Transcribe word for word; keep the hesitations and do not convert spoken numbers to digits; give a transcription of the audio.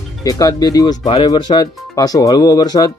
એકાદ બે દિવસ ભારે વરસાદ, પાછો હળવો વરસાદ.